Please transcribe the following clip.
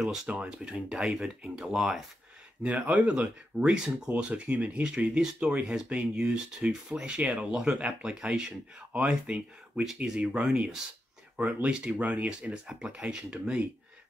Philistines, between David and Goliath. Now, over the recent course of human history, this story has been used to flesh out a lot of application, I think, which is erroneous, or at least erroneous in its application to me.